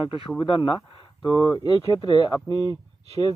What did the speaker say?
একটা সুবিধার না। তো এই ক্ষেত্রে আপনি সেচ।